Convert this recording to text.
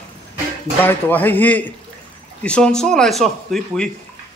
Dai tawh a, hei hi tisawn saw lai saw tuipui.